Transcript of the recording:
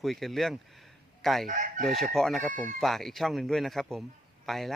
คุยกันเรื่อง ไก่โดยเฉพาะนะครับผมฝากอีกช่องหนึ่งด้วยนะครับผมไปละ